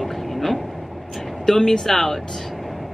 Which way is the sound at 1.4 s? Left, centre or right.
Centre.